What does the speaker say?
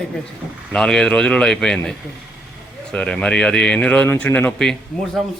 అయిపోయింది సార్. 4-5 రోజులలో అయిపోయింది. సరే, మరి అది ఎన్ని రోజుల నుంచి ఉండే నొప్పి? 3 సంవత్సరాలు.